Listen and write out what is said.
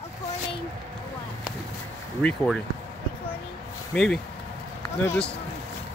Recording or what? Recording. Recording? Maybe. No, just.